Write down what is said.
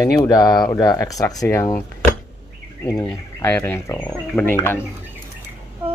Ini udah ekstraksi yang ininya, airnya tuh bening kan.